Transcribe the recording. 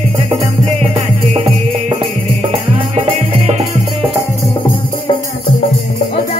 जगदम्बे नाचे रे, मेरे आंगन में।